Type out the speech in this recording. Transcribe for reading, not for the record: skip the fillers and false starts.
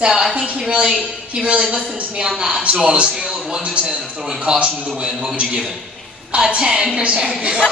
So I think he really listened to me on that. So on a scale of 1 to 10 of throwing caution to the wind, what would you give it? 10 for sure.